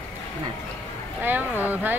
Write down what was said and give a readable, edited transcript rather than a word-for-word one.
Em thấy.